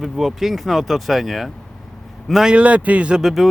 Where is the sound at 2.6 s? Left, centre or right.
Right.